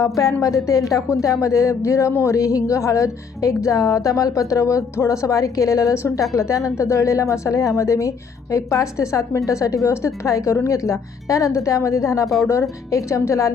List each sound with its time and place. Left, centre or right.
0.5 s speech: left
6.3 s speech: left
10.2 s speech: left